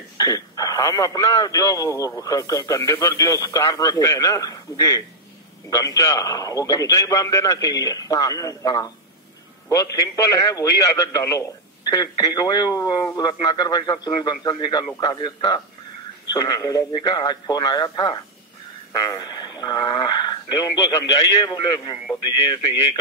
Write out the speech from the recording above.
ठीक। हम अपना जो कंधे पर जो स्कार्फ रखते हैं ना जी, गमछा, वो गमछा ही बांध देना चाहिए। हाँ हाँ, बहुत सिंपल है, वही आदत डालो। ठीक ठीक। वही रत्नाकर भाई साहब, सुनील बंसल जी का लोग का आदेश था, सुनील खेड़ा जी का आज फोन आया था। हाँ। नहीं, उनको समझाइए, बोले मोदी जी ने तो यही।